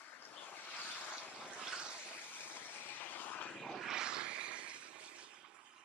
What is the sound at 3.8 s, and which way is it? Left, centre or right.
Vehicle, centre.